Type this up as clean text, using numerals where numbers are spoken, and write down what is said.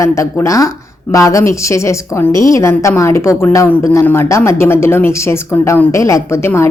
అంతా కూడా బాగా మిక్స్ చేసేసుకోండి. ఇదంతా మాడిపోకుండా ఉంటుందన్నమాట. మధ్య మధ్యలో మిక్స్ చేసుకుంటూ ఉంటే, లేకపోతే.